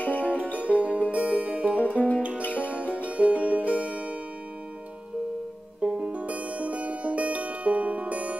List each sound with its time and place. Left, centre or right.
0.0 s music: left
0.6 s music: right
1.8 s music: left
2.4 s music: left
2.7 s music: right
5.8 s music: right